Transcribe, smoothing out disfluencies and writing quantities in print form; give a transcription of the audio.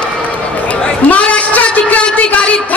महाराष्ट्र की क्रांतिकारी।